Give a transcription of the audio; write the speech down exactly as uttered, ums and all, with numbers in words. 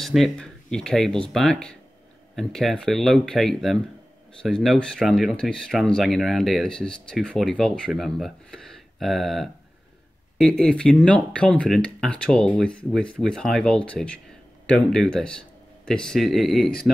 Snip your cables back and carefully locate them so there's no strand, you don't have any strands hanging around here. This is two forty volts, remember. Uh, if you're not confident at all with, with, with high voltage, don't do this. This is, it's not.